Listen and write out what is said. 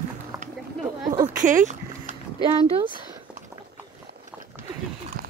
Little key behind us.